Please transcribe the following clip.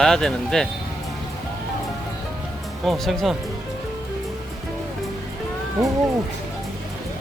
가야 되는데. 생선. 오.